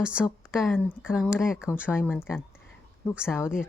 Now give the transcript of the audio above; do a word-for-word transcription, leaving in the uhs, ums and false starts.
ประสบการณ์ครั้งแรกของชอยเหมือนกัน ลูกสาวเรียก